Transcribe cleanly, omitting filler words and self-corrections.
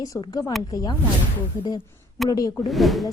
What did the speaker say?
சொர்க்க வாழ்க்கையாக மாறப்போகுது. உங்களுடைய குடும்பத்தில்.